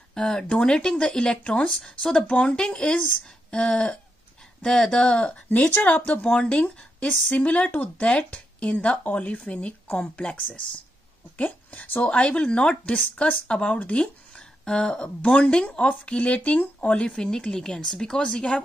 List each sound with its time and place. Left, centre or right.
0.1 s speech: centre; by 14.0 s left
14.3 s speech: centre